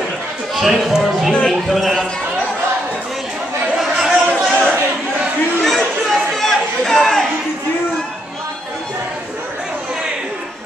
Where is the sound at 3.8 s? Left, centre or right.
Centre.